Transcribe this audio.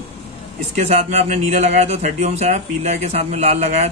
इसके साथ में आपने नीला लगाया तो 30 ओम्स आया, पीला के साथ में लाल लगाया।